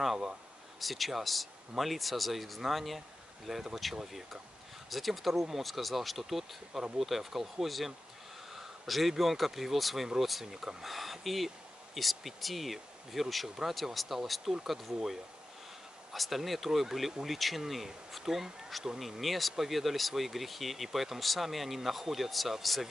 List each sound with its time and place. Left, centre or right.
0.0 s speech: centre